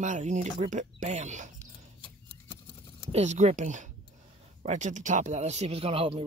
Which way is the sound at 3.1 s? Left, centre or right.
Right.